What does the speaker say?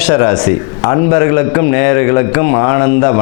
ராசி அன்பர்களுக்கும் நேயர்களுக்கும் ஆனந்த.